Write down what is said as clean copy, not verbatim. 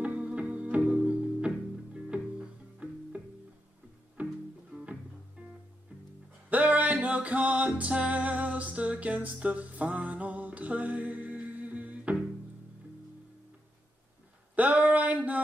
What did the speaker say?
There ain't no contest against the final day. There ain't no